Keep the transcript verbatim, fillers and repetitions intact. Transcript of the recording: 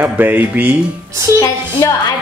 Baby. She, no, I.